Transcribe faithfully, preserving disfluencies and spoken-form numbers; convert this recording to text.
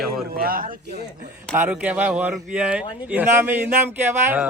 સારું કહેવાય, સો રૂપિયા ઇનામ ઇનામ કહેવાય.